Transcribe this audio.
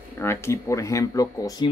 Aquí, por ejemplo,